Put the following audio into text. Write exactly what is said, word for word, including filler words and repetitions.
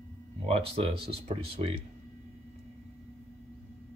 Watch this, it's pretty sweet.